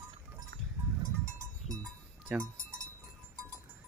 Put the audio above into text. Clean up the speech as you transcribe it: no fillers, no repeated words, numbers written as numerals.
Jang.